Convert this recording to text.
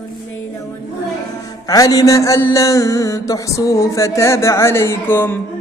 الليل والنهار. علم أن لن تحصوه فتاب عليكم.